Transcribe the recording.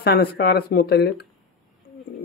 سنسکارس متعلق۔